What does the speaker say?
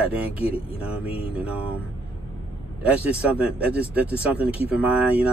Out there and get it, you know what I mean? And that's just something to keep in mind, you know.